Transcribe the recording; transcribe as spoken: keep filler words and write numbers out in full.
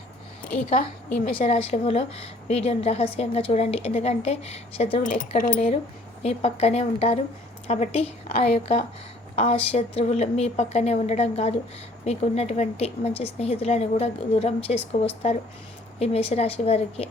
ఇక ఈ మేషరాశిలో వీడియోని రహస్యంగా చూడండి. ఎందుకంటే శత్రువులు ఎక్కడో లేరు, మీ పక్కనే ఉంటారు. కాబట్టి ఆ యొక్క ఆ శత్రువులు మీ పక్కనే ఉండడం కాదు, మీకు ఉన్నటువంటి మంచి స్నేహితులను కూడా దూరం చేసుకువస్తారు ఈ మేషరాశి వారికి.